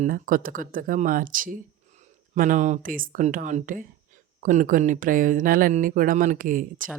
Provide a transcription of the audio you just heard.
కొత్త కొత్తగా మార్చి మనం తీసుకుంటూ ఉంటే కొన్ని కొన్ని ప్రయోజనాలన్నీ కూడా మనకి చాలా.